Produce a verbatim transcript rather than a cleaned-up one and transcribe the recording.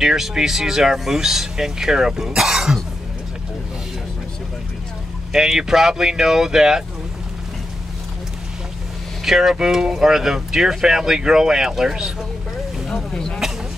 Deer species are moose and caribou. And you probably know that caribou, or the deer family, grow antlers.